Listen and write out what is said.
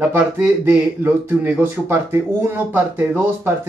La parte de tu negocio parte 1, parte 2, parte